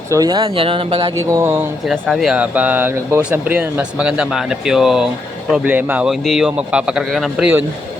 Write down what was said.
So yan ang palagi kong sinasabi, pag nagbawas ng freon, mas maganda mahanap yung problema. Huwag hindi yung magpapakarga ka ng freon.